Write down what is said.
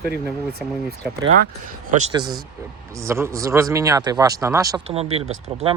Рівне, вулиця Млинівська, 3А. Хочете розміняти ваш на наш автомобіль, без проблем.